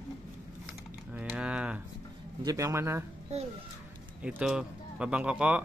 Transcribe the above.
Ya. Jip yang mana? Ini. Itu Babang Koko.